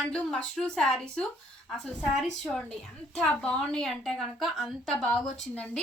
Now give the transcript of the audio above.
మష్రూ శారీస్. అసలు శారీస్ చూడండి ఎంత బాగున్నాయి అంటే కనుక అంత బాగా వచ్చిందండి.